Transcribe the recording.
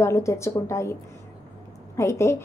తెరుచుకుంటాయి. అయితే.